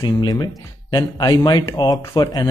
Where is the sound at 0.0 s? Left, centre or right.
Centre.